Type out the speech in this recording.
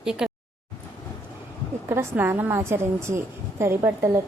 ఇక్కడ స్నానం ఆచరించి తడి బట్టలతో.